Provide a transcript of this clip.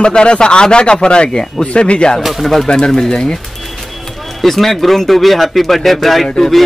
बता रहा था आधा का फर्क है, उससे भी ज्यादा। अपने पास बैनर मिल जाएंगे। इसमें groom to be, happy birthday, bride to be.